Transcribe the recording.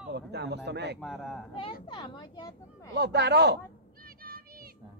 Valaki támassza meg! Már rá. De támadjátok meg! Labdára! Nem.